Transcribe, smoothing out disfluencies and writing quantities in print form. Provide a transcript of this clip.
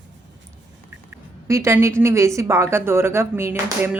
వీటన్నిటిని వేసి బాగా దోరగా మీడియం ఫ్లేమ్లో.